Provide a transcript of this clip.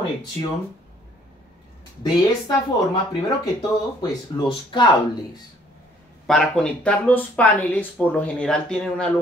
Conexión de esta forma, primero que todo, pues los cables para conectar los paneles por lo general tienen una